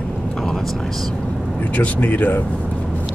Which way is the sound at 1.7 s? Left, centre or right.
Left.